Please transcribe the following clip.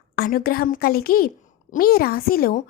అనుగ్రహం కలిగి మీ రాశిలో.